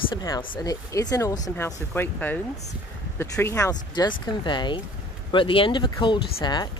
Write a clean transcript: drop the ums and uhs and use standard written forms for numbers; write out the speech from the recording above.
Awesome house, and it is an awesome house with great bones. The tree house does convey. We're at the end of a cul-de-sac.